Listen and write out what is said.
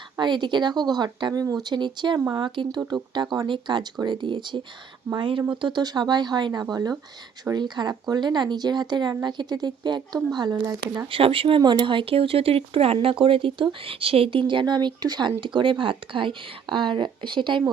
আর এদিকে দেখো ঘরটা আমি মুছে নিচ্ছি, আর মা কিন্তু টুকটাক অনেক কাজ করে দিয়েছে। মায়ের মতো তো সবাই হয় না বলো, শরীর খারাপ করলে না নিজের হাতে রান্না খেতে দেখবে একদম ভালো লাগে না। সবসময় মনে হয় কেউ যদি একটু রান্না করে দিত, সেই দিন যেন আমি একটু শান্তি করে ভাত খাই, আর সেটাই।